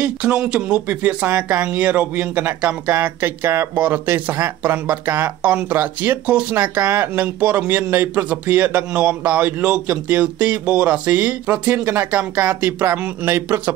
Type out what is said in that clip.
ក្នុងជំនួបពិភាក្សាការងាររវាងគណៈកម្មការកិច្ចការបរទេសសហប្រតិបត្តិការអន្តរជាតិឃោសនាការនិងព័ត៌មាននៃព្រឹទ្ធសភាដឹកនាំដោយលោកជំទាវទីបូរ៉ាស៊ីប្រធានគណៈកម្មការទី5នៃព្រឹទ្ធស